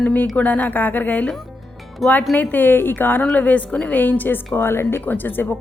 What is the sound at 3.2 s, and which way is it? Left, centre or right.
Speech, left.